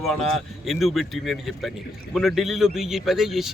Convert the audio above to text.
ఎందుకు పెట్టింది అని చెప్పని మొన్న ఢిల్లీలో బీజేపీ అదే చేసి.